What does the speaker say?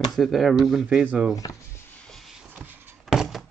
That's it there, Ruben Faisal.